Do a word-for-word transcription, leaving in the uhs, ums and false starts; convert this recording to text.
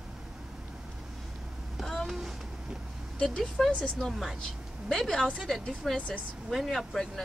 Um, the difference is not much. Maybe I'll say the difference is when you are pregnant.